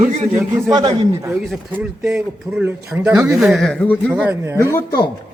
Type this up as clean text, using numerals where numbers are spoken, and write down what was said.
여기는 지금 방바닥입니다. 여기서 불을 떼고 불을 장작을 여기도 예, 그리고 들어가 있네요. 이것도.